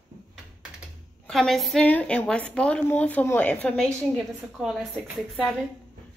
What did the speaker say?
Coming soon in West Baltimore. For more information, give us a call at 667.